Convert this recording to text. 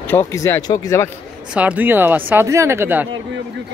Çok güzel, çok güzel. Bak sardunyalar var. Sardunya ne kadar? Margunya bugün.